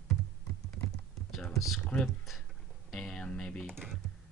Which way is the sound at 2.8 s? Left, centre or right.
Centre.